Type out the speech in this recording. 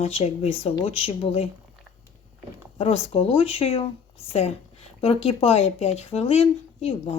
Наче якби і солодші були. Розколочую, все. Прокипає 5 хвилин і в банку.